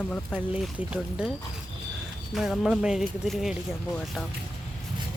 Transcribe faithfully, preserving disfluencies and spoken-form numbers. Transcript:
നമ്മൾ പള്ളി എത്തിയിട്ടുണ്ട്. നമ്മൾ മെഴുകുതിരി മേടിക്കാൻ പോവാട്ടോ.